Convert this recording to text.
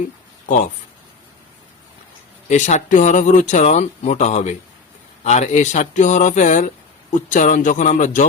কফ। এই 7টি হরফের উচ্চারণ মোটা হবে। আর এই 7টি হরফের উচ্চারণ যখন আমরা।